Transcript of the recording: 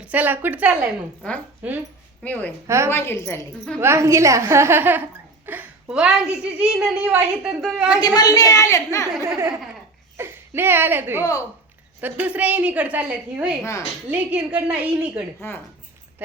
चला, कुठं चाललाय मग? हा? हम्म? मी होय? हा? वांगीला चालली. वांगीला? वांगीची जीन आणि वाही तर तुम्ही मग ते मला नाही आलेत ना. नाही आल्या तुम्ही? हो. तर दुसऱ्या इनीकडे चालल्यात ही होय? हा. लेकींकड नाही, इनीकड. हा.